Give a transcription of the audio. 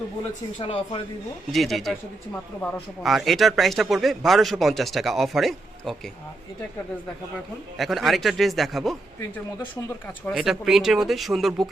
বলেছি ইনশাআল্লাহ অফারে দিব। জি। প্রাইসটা দিচ্ছি মাত্র 1250। আর এটার প্রাইসটা পড়বে 1250 টাকা অফারে। ওকে। আর এটা একটা ড্রেস দেখাবো এখন। এখন আরেকটা ড্রেস দেখাবো। প্রিন্টের মধ্যে সুন্দর কাজ করা। এটা প্রিন্টের মধ্যে সুন্দর।